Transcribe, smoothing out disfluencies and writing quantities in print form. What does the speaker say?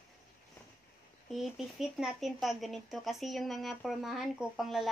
I-fit natin pag ganito kasi yung mga pormahan ko pang lalaki.